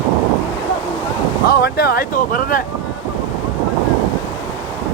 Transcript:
ಹಾಂ, ಹೊಂಟೆ ಆಯ್ತು, ಬರದೆ.